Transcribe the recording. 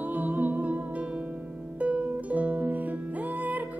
Per